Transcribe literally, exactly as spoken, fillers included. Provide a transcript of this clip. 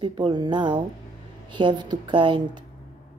People now have to kind.